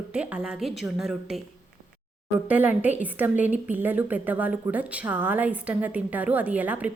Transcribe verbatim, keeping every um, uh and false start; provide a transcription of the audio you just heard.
రొట్టె అలాగే జొన్న రొట్టె. రొట్టెలంటే ఇష్టం లేని పిల్లలు, పెద్దవాళ్ళు కూడా చాలా ఇష్టంగా తింటారు. అది ఎలా ప్రిపేర్